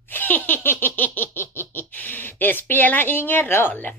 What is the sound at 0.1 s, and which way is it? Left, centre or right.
Laughter, left.